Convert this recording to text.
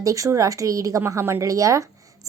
ಅಧ್ಯಕ್ಷರು, ರಾಷ್ಟ್ರೀಯ ಈಡಿಗ ಮಹಾಮಂಡಳಿಯ.